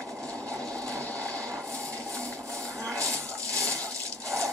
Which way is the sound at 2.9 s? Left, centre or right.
Right.